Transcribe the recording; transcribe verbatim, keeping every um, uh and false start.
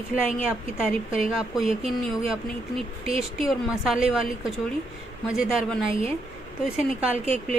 खिलाएंगे आपकी तारीफ़ करेगा, आपको यकीन नहीं होगी आपने इतनी टेस्टी और मसाले वाली कचौड़ी मज़ेदार बनाई है। तो इसे निकाल के एक प्लेट।